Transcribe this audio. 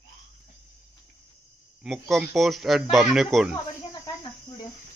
मुक्काम post at बामणेकोंड. Mobile घे ना, काढ ना व्हिडिओ.